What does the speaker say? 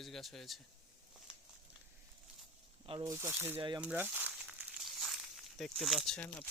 গাছ হয়েছে। আর ওই পাশে যাই আমরা, দেখতে পাচ্ছেন।